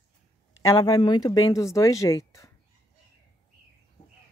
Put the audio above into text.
Ela vai muito bem dos dois jeitos.